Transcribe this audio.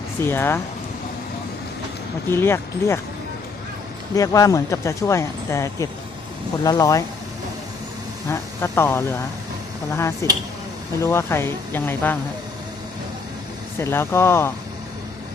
เสีย เมื่อกี้เรียกว่าเหมือนกับจะช่วยอะแต่เก็บคนละ100นะฮะก็ต่อเหลือคนละ50ไม่รู้ว่าใครยังไงบ้างฮะ เสร็จแล้วก็